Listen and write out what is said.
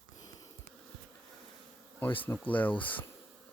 Ось нуклеус.